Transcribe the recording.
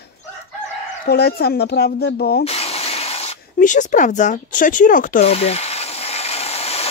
Polecam naprawdę, bo mi się sprawdza. Trzeci rok to robię.